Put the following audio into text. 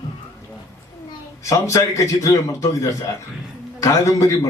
ಸಾಂಸಾರಿಕ ಚಿತ್ರಗಳು ಮರ್ತೋಗಿದ್ದಾರೆ ಸರ್, ಕಾದಂಬರಿ.